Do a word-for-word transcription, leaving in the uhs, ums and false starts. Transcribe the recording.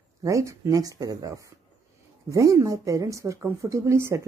Right? Next paragraph. When my parents were comfortably settled.